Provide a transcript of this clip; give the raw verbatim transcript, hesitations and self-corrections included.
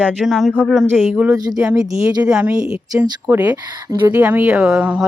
যার জন্য আমি ভাবলাম যে এইগুলো যদি আমি দিয়ে যদি আমি এক্সচেঞ্জ করে যদি আমি।